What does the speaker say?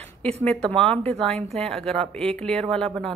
इसमें तमाम डिज़ाइंस हैं। अगर आप एक लेयर वाला बनाना।